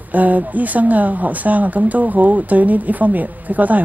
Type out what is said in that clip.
醫生啊、學生啊，咁都好對呢方面，佢覺得係。